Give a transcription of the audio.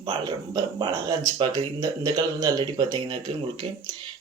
ரொம்ப ரொம்ப ரொம்ப அழகாக இருந்துச்சு பார்க்குறது. இந்த கலர் வந்து ஆல்ரெடி பார்த்தீங்கன்னாக்கு உங்களுக்கு.